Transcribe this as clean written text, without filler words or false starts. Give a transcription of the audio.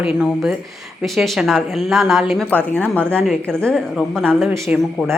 நோன்பு, விசேஷ நாள் எல்லா நாள்லேயுமே பார்த்திங்கன்னா மருதாணி வைக்கிறது ரொம்ப நல்ல விஷயமும் கூட.